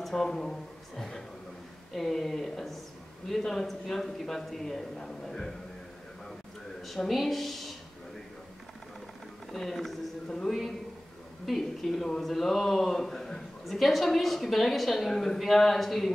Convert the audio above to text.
טוב, נו, בסדר. אז בלי יותר מדי ציפיות וקיבלתי מעל ומעבר. שמיש, זה תלוי בי, כאילו, זה לא... זה כן שמיש, כי ברגע שאני מביאה, יש לי.